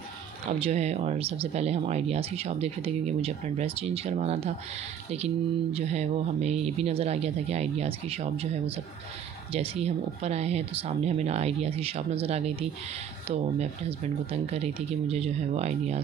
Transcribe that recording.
अब जो है और सबसे पहले हम आइडियाज़ की शॉप देख रहे थे क्योंकि मुझे अपना ड्रेस चेंज करवाना था, लेकिन जो है वो हमें ये भी नज़र आ गया था कि आइडियाज़ की शॉप जो है वो सब जैसे ही हम ऊपर आए हैं तो सामने हमें ना आइडियाज़ की शॉप नज़र आ गई थी। तो मैं अपने हस्बैंड को तंग कर रही थी कि मुझे जो है वो आइडियाज़।